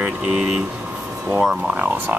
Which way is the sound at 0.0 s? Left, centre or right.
Centre.